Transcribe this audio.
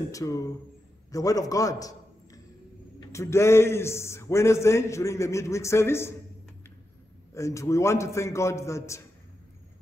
To the Word of God. Today is Wednesday during the midweek service, and we want to thank God that.